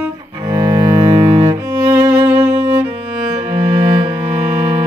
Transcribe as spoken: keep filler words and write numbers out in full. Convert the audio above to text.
(no speech)